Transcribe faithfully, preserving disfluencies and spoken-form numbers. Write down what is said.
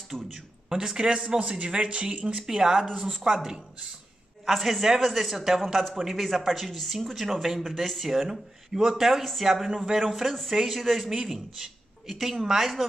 Studio, onde as crianças vão se divertir inspiradas nos quadrinhos. As reservas desse hotel vão estar disponíveis a partir de cinco de novembro desse ano e o hotel em si abre no verão francês de dois mil e vinte. E tem mais